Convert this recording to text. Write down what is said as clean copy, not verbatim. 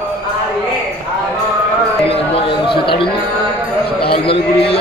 ସୀତାଳିନୀ, Sita ଆଲମାରି।